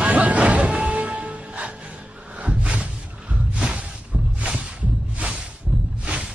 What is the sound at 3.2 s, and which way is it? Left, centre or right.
Music, right.